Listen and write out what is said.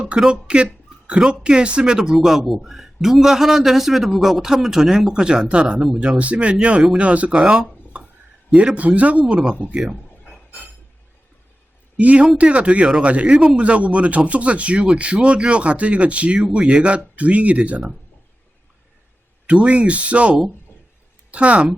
그렇게 했음에도 불구하고, 누군가 하라는 대로 했음에도 불구하고 탐은 전혀 행복하지 않다라는 문장을 쓰면요. 이 문장을 쓸까요? 얘를 분사구문으로 바꿀게요. 이 형태가 되게 여러 가지. 1번 분사구문은 접속사 지우고 주어 주어 같으니까 지우고 얘가 doing이 되잖아. Doing so, Tom.